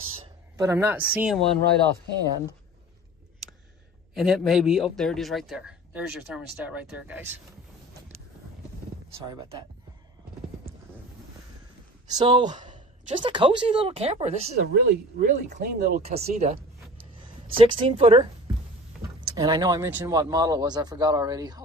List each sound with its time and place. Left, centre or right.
0.6 s a man's voice: centre
4.1 s a man's voice: centre
9.3 s speech: centre
12.1 s speech: centre
14.5 s speech: right
17.6 s speech: centre
19.2 s speech: centre